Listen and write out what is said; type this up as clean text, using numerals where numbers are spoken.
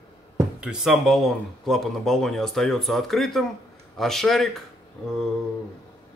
То есть сам баллон, клапан на баллоне остается открытым, а шарик